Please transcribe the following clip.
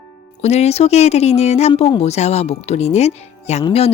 오늘 소개해드리는 한복 모자와 목도리는 양면.